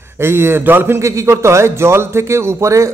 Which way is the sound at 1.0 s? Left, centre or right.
Right.